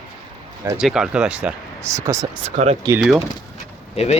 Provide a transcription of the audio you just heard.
Gelecek arkadaşlar. Sıkarak geliyor. Eve.